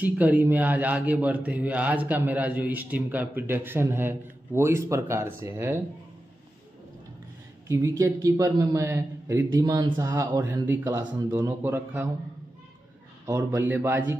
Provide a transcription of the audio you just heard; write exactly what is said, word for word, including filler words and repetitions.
इसी कड़ी में आज आगे बढ़ते हुए आज का मेरा जो इस टीम का प्रिडिक्शन है वो इस प्रकार से है कि विकेट कीपर में मैं रिद्धिमान साहा और हेनरी क्लासन दोनों को रखा हूं और बल्लेबाजी।